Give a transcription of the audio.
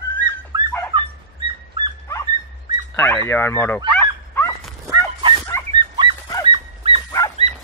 Ahí lo lleva el moro.